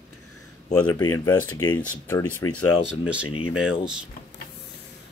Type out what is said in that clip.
Whether it be investigating some 33,000 missing emails.